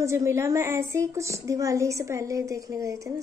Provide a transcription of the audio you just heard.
मुझे मिला, मैं ऐसे ही कुछ दिवाली से पहले देखने गए थे ना।